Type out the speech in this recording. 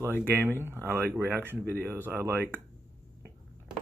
I like gaming. I like reaction videos. I like